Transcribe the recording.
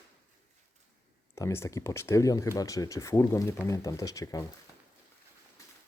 Tam jest taki pocztylion chyba, czy furgon, nie pamiętam, też ciekawy.